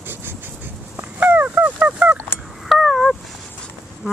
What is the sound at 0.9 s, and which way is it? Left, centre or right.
Fowl, right.